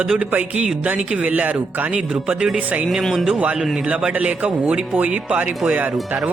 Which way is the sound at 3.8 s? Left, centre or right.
Right.